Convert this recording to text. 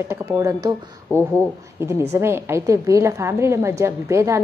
పెట్టకపోవడంతో ఓహో ఇది నిజమే, అయితే వీళ్ళ ఫ్యామిలీల మధ్య విభేదాలు.